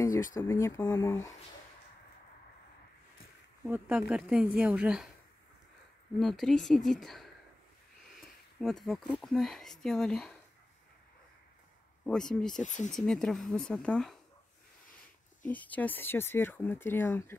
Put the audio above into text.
Чтобы не поломал. Вот так гортензия уже внутри сидит. Вот вокруг мы сделали 80 сантиметров высота. И сейчас еще сверху материалом.